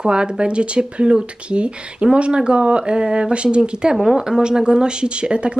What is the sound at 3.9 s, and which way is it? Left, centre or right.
Speech, centre.